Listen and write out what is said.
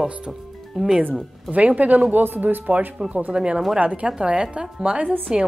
Gosto. Mesmo. Venho pegando o gosto do esporte por conta da minha namorada, que é atleta, mas assim, é